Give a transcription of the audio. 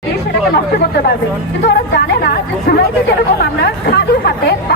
সেটাকে নষ্ট করতে পারবে, কিন্তু ওরা জানে না যে জুলাইতে যেরকম আমরা খালি হাতে।